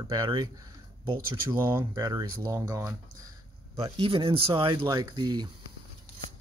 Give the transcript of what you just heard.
Battery. Bolts are too long, battery is long gone. But even inside, like the